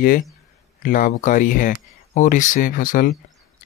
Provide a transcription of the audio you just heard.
ये लाभकारी है और इससे फसल।